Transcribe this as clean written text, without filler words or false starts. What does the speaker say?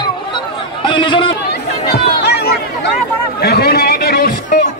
আরে নিচে। এখন আমাদের রোড।